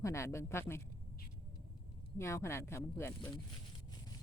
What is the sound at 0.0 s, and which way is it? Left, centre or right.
Speech, centre.